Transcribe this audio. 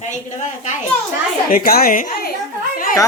इकडे बघा काय. हे काय आहे? काय?